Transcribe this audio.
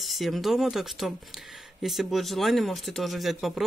Всем дома, так что, если будет желание, можете тоже взять попробовать.